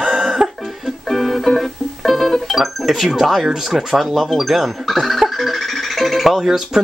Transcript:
If you die, you're just gonna try the level again. Well, here's